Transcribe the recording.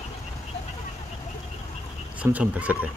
3100세대.